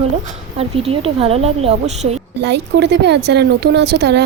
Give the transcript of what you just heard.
হলো। আর ভিডিওটা ভালো লাগলে অবশ্যই লাইক করে দেবে, আর যারা নতুন আছো তারা।